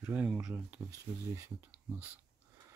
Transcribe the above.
Играем уже, то есть вот здесь вот у нас.